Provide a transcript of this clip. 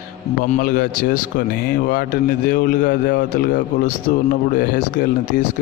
బొమ్మలుగా చేసుకొని వాటిని దేవుళ్ళుగా దేవతలుగా కొలుస్తూ ఉన్నప్పుడు యెహెజ్కేలుని.